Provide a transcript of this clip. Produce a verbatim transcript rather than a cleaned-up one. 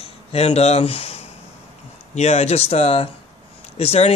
And, um, yeah, I just, uh, is there any